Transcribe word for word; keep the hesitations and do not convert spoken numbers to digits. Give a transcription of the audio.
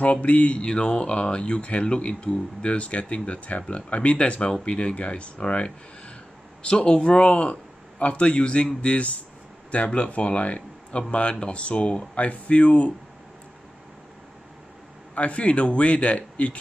Probably, you know, uh, you can look into this getting the tablet. I mean, that's my opinion, guys. All right. So overall, after using this tablet for like a month or so, I feel I feel in a way that it.